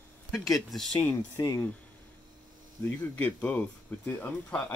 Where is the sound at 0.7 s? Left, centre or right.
Centre.